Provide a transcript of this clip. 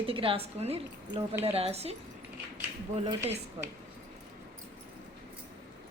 చేతికి రాసుకొని లోపల రాసి బోలోట వేసుకోవాలి.